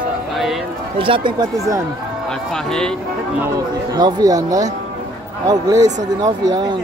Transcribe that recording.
Ele já tem quantos anos? Vai fazer 9. 9 anos, né? Ó, o Gleison de 9 anos.